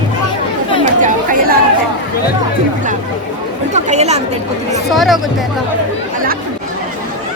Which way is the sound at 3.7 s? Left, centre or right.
Right.